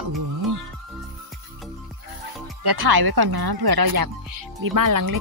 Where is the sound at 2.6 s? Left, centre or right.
Right.